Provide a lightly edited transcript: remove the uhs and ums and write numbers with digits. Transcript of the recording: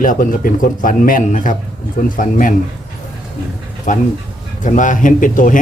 แล้วเพิ่นก็เป็นคนฝันแม่นนะครับ เป็นคนฝันแม่น ฝันกันว่าเห็นเป็นโตแฮ